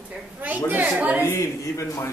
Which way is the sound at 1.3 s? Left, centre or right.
Left.